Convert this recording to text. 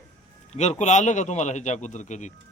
घरकुल आलं का तुम्हाला ह्याच्या अगोदर कधी?